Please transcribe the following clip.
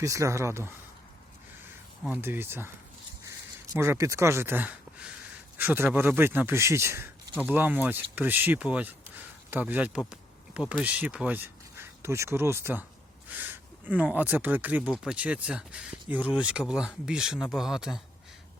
Після граду. Вон дивіться. Може, підскажете, що треба робити, напишіть, обламувати, прищіпувати. Так, взяти, поприщіпувати точку росту. Ну, а це прикрив, бо печеться. І грудочка була більше набагато.